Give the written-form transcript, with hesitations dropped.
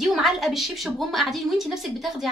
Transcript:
علقه بالشبشب وهم قاعدين، وانت نفسك بتاخدي.